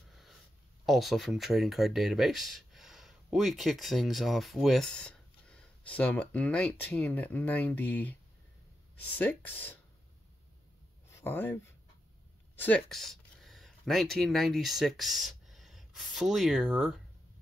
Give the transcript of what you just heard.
Also from Trading Card Database, we kick things off with some 1996, 5, 6, 1996 Fleer.